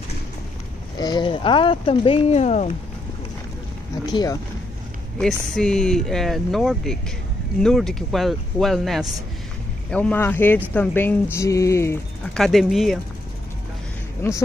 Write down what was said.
Também aqui, ó, esse Nordic Wellness é uma rede também de academia. Eu não sou